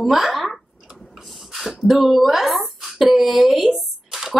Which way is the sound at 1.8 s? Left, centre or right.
Centre.